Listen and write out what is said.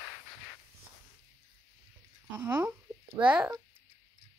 Və.